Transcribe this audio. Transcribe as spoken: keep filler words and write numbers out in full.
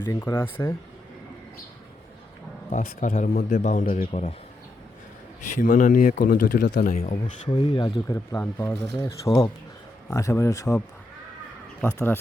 Building করা আছে, পাঁচ কাঠার মধ্যে বাউন্ডারি করা। সীমানা নিয়ে কোনো জটিলতা নাই। অবশ্যই রাজউকের প্ল্যান পাওয়া যাবে। সব আশেপাশে সব পাঁচতলা।